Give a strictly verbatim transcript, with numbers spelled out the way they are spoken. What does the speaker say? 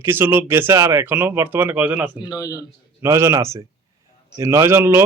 কিছু লোক গেছে, আর এখনো বর্তমানে কয়জন আছেন? নয়জন। নয়জন আছে। এই নয়জন লোক।